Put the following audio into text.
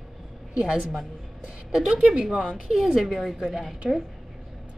He has money. Now, don't get me wrong, he is a very good actor.